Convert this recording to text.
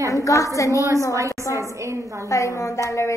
And got There's more Nemo at the spices in Ballymun. Ballymun than there.